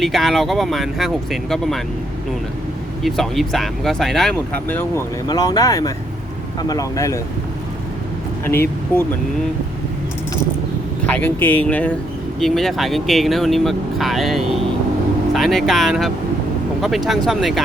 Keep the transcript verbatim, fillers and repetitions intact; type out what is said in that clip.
ฬิกาเราก็ประมาณ ห้าหก เซนก็ประมาณนู่นนะยี่สิบสองยี่สิบสามก็ใส่ได้หมดครับ ไม่ต้องห่วงเลยมาลองได้มา เข้ามาลองได้เลย อันนี้พูดเหมือน ขายกางเกงเลยนะจริงไม่ใช่ขายกางเกงนะวันนี้มาขายไอ้ สายนาฬิกานะครับ ผมก็เป็นช่างซ่อมนาฬิกา